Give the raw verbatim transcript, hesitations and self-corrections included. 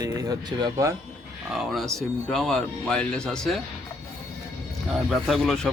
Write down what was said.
এই হচ্ছে ব্যাপার। ওনার সিমটম আর মাইল্ডনেস আছে, আর ব্যথাগুলো সব।